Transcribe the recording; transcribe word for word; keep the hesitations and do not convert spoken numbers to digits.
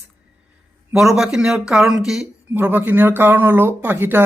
বড় পাখি নেওয়ার কারণ কি? বড় পাখি নেওয়ার কারণ হলো পাখিটা।